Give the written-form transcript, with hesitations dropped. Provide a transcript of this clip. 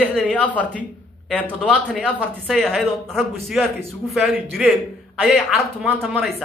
64-tii, 74-tii say ahayd oo raggu sigaarka isugu faani jireen ayay Carabtu maanta maraysaa.